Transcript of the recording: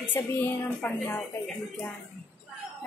Ibig sabihin ng pangyaw, kaibigan.